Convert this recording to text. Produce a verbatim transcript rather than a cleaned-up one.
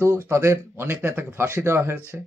তাদের অনেক নেতাকে ফাঁসি দেওয়া হয়েছে।